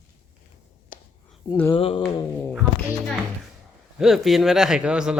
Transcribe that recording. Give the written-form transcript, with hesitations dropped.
เนอะ ขอปีนหน่อย เออปีนไม่ได้เขาส